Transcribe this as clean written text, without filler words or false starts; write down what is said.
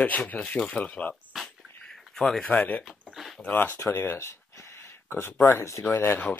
Searching for the fuel filler flap. Finally found it in the last 20 minutes. Got some brackets to go in there to hold.